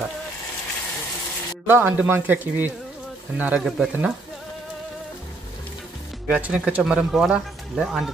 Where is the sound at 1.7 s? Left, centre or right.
Right.